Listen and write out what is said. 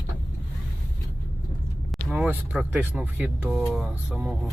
Ну ось практично вхід до самого.